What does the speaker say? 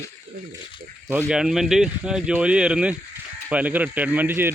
അപ്പോൾ ഗവൺമെൻറ് ജോലി ആയിരുന്നു. അപ്പോൾ അതിലൊക്കെ റിട്ടയർമെൻറ്റ് ചെയ്തിട്ട്.